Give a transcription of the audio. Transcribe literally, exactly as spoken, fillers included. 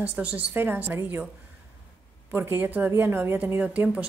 Dos esferas amarillo, porque ella todavía no había tenido tiempo.